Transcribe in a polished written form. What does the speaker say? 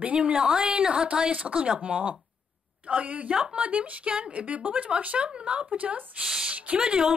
Benimle aynı hatayı sakın yapma. Ay, yapma demişken babacığım akşam ne yapacağız? Şş, kime diyorum?